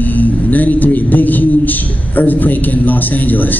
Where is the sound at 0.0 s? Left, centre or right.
Left.